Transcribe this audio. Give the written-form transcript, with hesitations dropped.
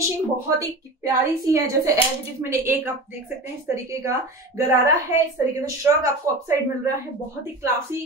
बहुत ही प्यारी सी है, जैसे as it is मैंने एक आप देख सकते हैं इस तरीके का गरारा है, इस तरीके से श्रग आपको अपसाइड मिल रहा है, बहुत ही क्लासी।